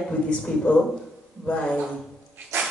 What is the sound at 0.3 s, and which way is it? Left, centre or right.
A woman's voice, centre.